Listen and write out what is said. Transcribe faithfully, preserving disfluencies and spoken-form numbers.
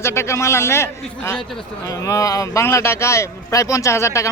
হাজার টাকার মাল আনলে আহ, বাংলা টাকায় প্রায় পঞ্চাশ হাজার টাকা।